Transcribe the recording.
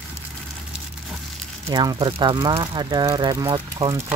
Yang pertama ada remote control.